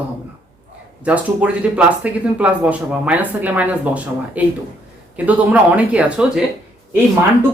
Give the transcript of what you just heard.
হবে না। জাস্ট উপরে যদি প্লাস থাকে তুমি প্লাস বসাবা, মাইনাস থাকলে মাইনাস বসাবা, এই তো। কিন্তু তোমরা অনেকে আছো যে এই মানটুকু।